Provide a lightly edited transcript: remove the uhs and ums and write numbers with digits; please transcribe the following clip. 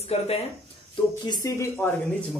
करते हैं तो किसी भी ऑर्गेनिज्म।